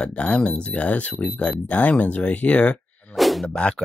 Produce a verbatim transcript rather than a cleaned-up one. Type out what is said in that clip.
Got diamonds, guys. We've got diamonds right here in the background.